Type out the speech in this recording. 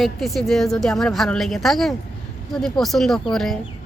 দেখতেছি যে যদি আমার ভালো লেগে থাকে, যদি পছন্দ করে।